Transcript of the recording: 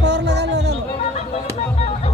Power लगा लो।